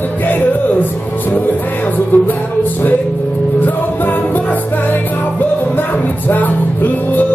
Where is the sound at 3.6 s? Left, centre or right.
Left.